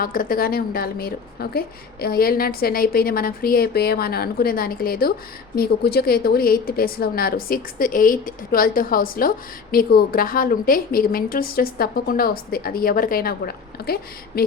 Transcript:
జాగ్రత్తగానే ఉండాలి మీరు. ఓకే, ఏలినాటి శని అయిపోయింది, మనం ఫ్రీ అయిపోయాం అని అనుకునే దానికి లేదు. మీకు కుజకేతువులు 8th ప్లేస్లో ఉన్నారు. 6th, 8th, 12th హౌస్లో మీకు గ్రహాలు ఉంటే మీకు మెంటల్ స్ట్రెస్ తప్పకుండా వస్తుంది, అది ఎవరికైనా కూడా. ఓకే, మీకు.